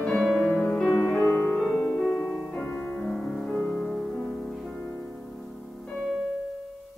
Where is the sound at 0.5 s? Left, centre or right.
Left.